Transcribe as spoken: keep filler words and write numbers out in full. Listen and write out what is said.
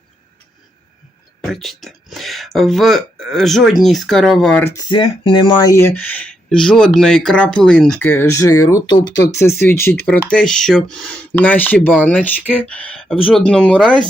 Бачите? В жодній скороварці немає жодної краплинки жиру, тобто це свідчить про те, що наші баночки в жодному разі.